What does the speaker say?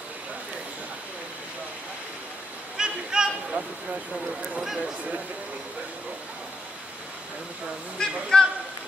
Lass es vielleicht schon.